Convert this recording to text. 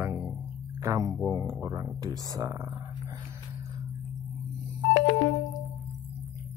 Kampung, orang desa.